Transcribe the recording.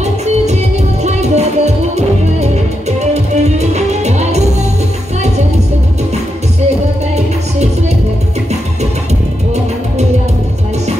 之间有太多的误会，爱不能再坚持，是和非是罪过，我们不要再。